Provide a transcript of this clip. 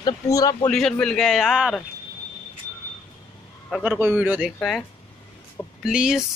तो पूरा पोल्यूशन फैल गया यार। अगर कोई वीडियो देख रहा है तो प्लीज़।